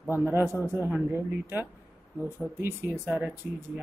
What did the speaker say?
1500 से 100 लीटर, 230 ये सारा चीज़।